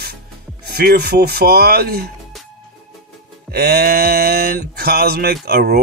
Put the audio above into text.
Fearful Fog, and Cosmic Aurora.